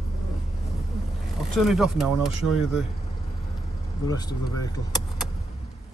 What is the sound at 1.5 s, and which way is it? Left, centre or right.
Speech, centre.